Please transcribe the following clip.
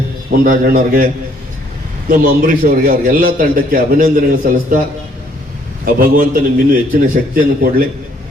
ಮುನ್ರಾಜಣ್ಣವ್ರಿಗೆ, ನಮ್ಮ ಅಂಬರೀಷ್ ಅವರಿಗೆ, ಅವ್ರಿಗೆಲ್ಲ ತಂಡಕ್ಕೆ ಅಭಿನಂದನೆಗಳು ಸಲ್ಲಿಸ್ತಾ, ಆ ಭಗವಂತ ನಿಮ್ಗೆ ಇನ್ನೂ ಹೆಚ್ಚಿನ ಶಕ್ತಿಯನ್ನು ಕೊಡಲಿ.